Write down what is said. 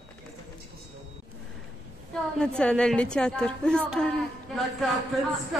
Национальный театр старый.